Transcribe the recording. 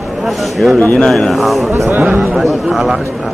ఎవరు ఈయన? ఆయన.